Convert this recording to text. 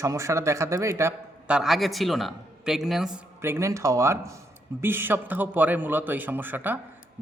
সমস্যাটা দেখা দেবে, এটা তার আগে ছিল না। প্রেগনেন্ট হওয়ার 20 সপ্তাহ পরে মূলত এই সমস্যাটা।